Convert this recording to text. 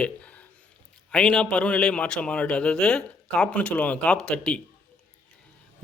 ஐநா பருவநிலை மாற்ற மாநாடு, அதாவது காப்புன்னு சொல்லுவாங்க, COP 30.